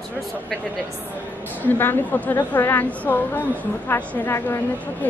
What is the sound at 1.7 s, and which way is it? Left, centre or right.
A woman's voice, left.